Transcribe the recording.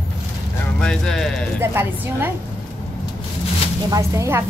É, mas é... Os detalhezinhos, né? O que mais tem aí, Rafa?